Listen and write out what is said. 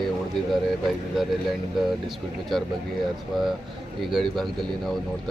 ಹೊಡೆದಿದ್ದಾರೆ, ಬೈದಿದ್ದಾರೆ land dispute ವಿಚಾರ ಬಗ್ಗೆ. ಅಥವಾ ಈ ಗಡಿ ಭಾಗದಲ್ಲಿ ನಾವು ನೋಡ್ತಾ.